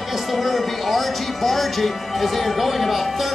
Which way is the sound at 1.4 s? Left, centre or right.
Centre.